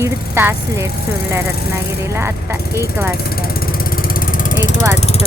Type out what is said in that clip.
1.5 तास लेट सोडला रत्नागिरीला. आत्ता 1 वाजता, 1 वाजता.